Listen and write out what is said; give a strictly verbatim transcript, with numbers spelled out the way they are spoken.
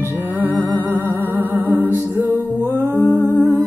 Just the words.